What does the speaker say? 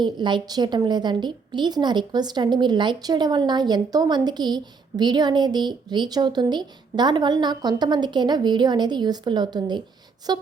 Like చేయటం లేదండి. Please నా రిక్వెస్ట్ అండి, మీరు లైక్ చేయడం వలన ఎంతోమందికి వీడియో అనేది రీచ్ అవుతుంది. దానివలన కొంతమందికైనా వీడియో అనేది యూస్ఫుల్ అవుతుంది. సో.